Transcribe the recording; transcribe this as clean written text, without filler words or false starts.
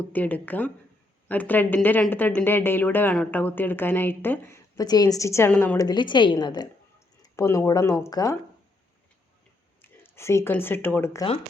കുത്തിയെടുക്കുക. ഒരു ത്രെഡിന്റെ രണ്ട് ത്രെഡിന്റെ ഇടയിലൂടെ വേണം കേട്ടോ കുത്തിയെടുക്കാനായിട്ട്. അപ്പോൾ ചെയിൻ സ്റ്റിച്ചാണ് നമ്മളിതിൽ ചെയ്യുന്നത്. അപ്പോൾ ഒന്നുകൂടെ നോക്കുക, സീക്വൻസ് ഇട്ട് കൊടുക്കുക.